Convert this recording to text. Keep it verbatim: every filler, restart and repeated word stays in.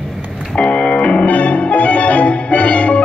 (no speech)